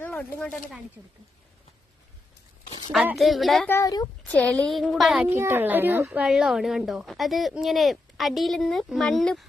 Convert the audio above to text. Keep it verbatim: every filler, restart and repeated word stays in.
വെള്ളമുണ്ട്, ഇങ്ങോട്ടൊന്ന് കാണിച്ചു കൊടുക്കും. അത് ഇവിടെ ഇതൊക്കെ ഒരു ചെളിയും കൂടെ പഞ്ഞ ഒരു ആക്കിയിട്ടുള്ളതാണ്. വെള്ളമാണ് കണ്ടോ. അത് ഇങ്ങനെ അടിയിൽ നിന്ന് മണ്ണ്.